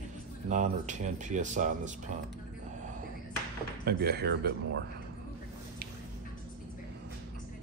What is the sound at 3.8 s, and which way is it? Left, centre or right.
Speech, right.